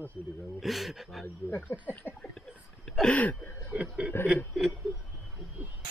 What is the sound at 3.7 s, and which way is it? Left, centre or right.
Chuckle, centre.